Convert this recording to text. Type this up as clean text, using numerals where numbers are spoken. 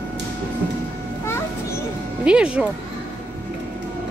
Вижу.